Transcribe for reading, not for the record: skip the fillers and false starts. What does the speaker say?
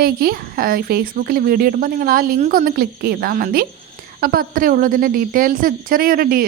ഫേസ്ബുക്കിൽ വീഡിയോ ഇടുമ്പോൾ നിങ്ങൾ ആ ലിങ്ക് ഒന്ന് ക്ലിക്ക് ചെയ്താൽ മതി. അപ്പോൾ അത്രയേ ഉള്ളൂ ഇതിന്റെ ഡീറ്റെയിൽസ്. ചെറിയൊരു.